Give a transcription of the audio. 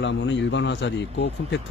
나무는 일반 화살이 있고 콤팩트.